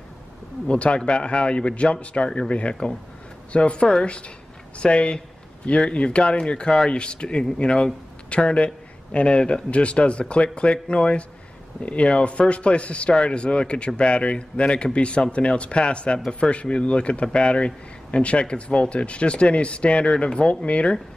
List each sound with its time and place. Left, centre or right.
0.7 s speech: left